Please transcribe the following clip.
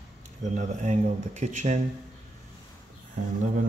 Here's another angle of the kitchen and living